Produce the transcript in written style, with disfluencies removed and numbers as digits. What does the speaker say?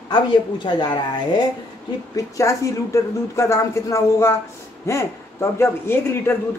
अब ये पूछा जा रहा है कि 85 लीटर दूध का दाम कितना होगा, हैं? तो अब जब 1 लीटर दूध।